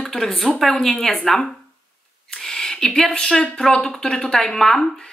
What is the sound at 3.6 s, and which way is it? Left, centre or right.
Speech, left.